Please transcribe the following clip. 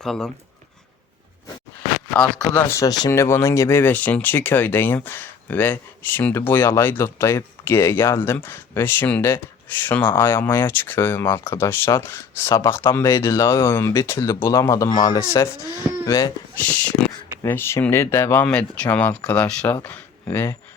Bakalım. Arkadaşlar, şimdi bunun gibi 5. köydeyim ve şimdi bu yalayı lootlayıp geldim ve şimdi şunu ayamaya çıkıyorum arkadaşlar. Sabahtan beri arıyorum, bir türlü bulamadım maalesef ve şimdi devam edeceğim arkadaşlar ve.